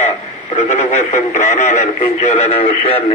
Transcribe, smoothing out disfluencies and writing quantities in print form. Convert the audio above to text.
ప్రజల కోసం ప్రాణాలు అర్పించారనే విషయాన్ని.